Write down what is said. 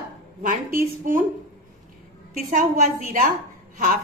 1 teaspoon, पिसा हुआ जीरा हाफ।